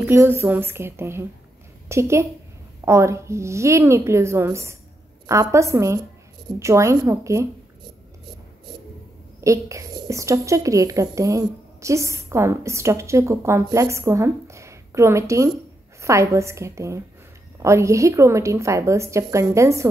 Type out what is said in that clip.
Nucleosomes कहते हैं। ठीक है, और ये न्यूक्लियोसोम्स आपस में जॉइन होके एक स्ट्रक्चर क्रिएट करते हैं, जिस स्ट्रक्चर को, कॉम्प्लेक्स को हम क्रोमेटिन फाइबर्स कहते हैं। और यही क्रोमेटिन फाइबर्स जब कंडेंस